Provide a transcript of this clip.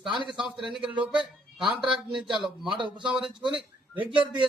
స్థానిక సంస్థల ఎన్నికల లోపే కాంట్రాక్ట్ నుంచి వాళ్ళ మాట ఉపసంహరించుకొని రెగ్యులర్.